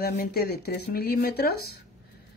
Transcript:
De 3 milímetros.